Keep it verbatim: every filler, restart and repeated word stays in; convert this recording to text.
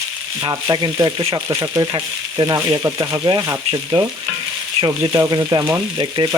ভাতটা কিন্তু একটু শক্ত শক্তই থাকতে না ইয়ে করতে হবে, হাফ সেদ্ধ। সবজিটাও কিন্তু তেমন দেখতেই।